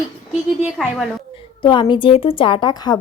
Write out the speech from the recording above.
কি কি দিয়ে খাই বলো? তো আমি যেহেতু চাটা খাবো।